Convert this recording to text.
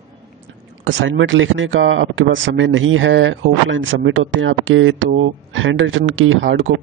Assignment लिखने का आपके पास समय नहीं है, ऑफलाइन सबमिट होते हैं आपके, तो हैंड रिटन की हार्ड कॉपी।